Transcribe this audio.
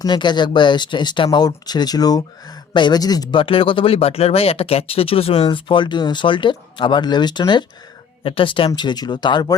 Catch একবার stamp out ছেড়েছিল। বা এবার যদি বাটলারের কথা বলি, বাটলার ভাই একটা ক্যাচ ছেড়েছিল সল্টের, আবার লেভিস্টনের একটা স্ট্যাম্প ছেড়েছিল। তারপরে।